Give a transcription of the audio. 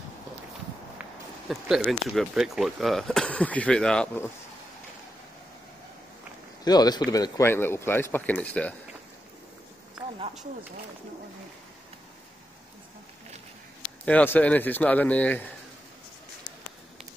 A bit of intricate brickwork there, give it that. But you know, this would have been a quaint little place back in its day. It's all natural as well, it's not like... Yeah, that's it, innit? It's not had any.